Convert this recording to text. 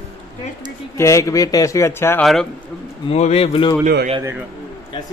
Test भी ठीक है। केक भी टेस्ट भी अच्छा है और मुंह भी ब्लू ब्लू हो गया देखो।